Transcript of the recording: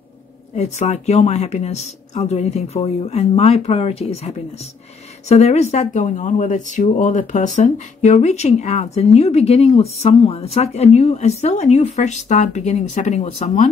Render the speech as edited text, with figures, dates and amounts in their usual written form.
It's like, you're my happiness, I'll do anything for you. And my priority is happiness. So there is that going on, whether it's you or the person. You're reaching out, the new beginning with someone. It's like a new, as though a new fresh start beginning is happening with someone.